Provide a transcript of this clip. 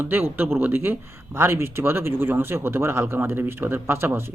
মধ্যে উত্তর পূর্ব দিকে ভারী বৃষ্টিপাতও কিছু কিছু অংশে হতে পারে হালকা মাঝারি বৃষ্টিপাতের পাশাপাশি।